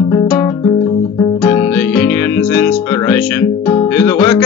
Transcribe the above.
When the union's inspiration to the workers.